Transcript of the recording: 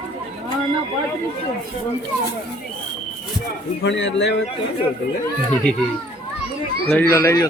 ઉફણિયા લેવા તો. લઈ લો, લઈ લો.